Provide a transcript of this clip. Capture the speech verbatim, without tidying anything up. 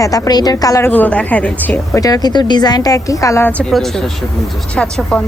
হ্যাঁ, তারপরে এটার কালার গুলো দেখা দিচ্ছি। ওইটার কিন্তু ডিজাইনটা একই, কালার আছে প্রচুর। সাতশো পঞ্চাশ। সাতশো।